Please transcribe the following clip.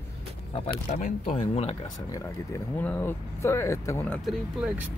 Apartamentos en una casa. Mira, aquí tienes una, dos, tres. Esta es una triplex.